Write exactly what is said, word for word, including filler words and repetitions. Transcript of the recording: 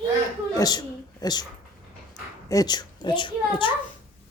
এসো এসো এসো এসো এসো।